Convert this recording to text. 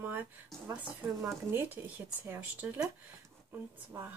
Mal, was für Magnete ich jetzt herstelle. Und zwar